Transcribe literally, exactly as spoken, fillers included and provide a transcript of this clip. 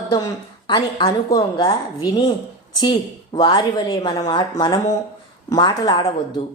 అని అనుకోంగా విని, ఛీ, వారి వలె మన మనము మాటలాడవద్దు.